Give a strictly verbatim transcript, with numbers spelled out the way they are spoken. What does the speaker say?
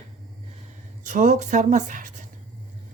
Çok sarma sardın.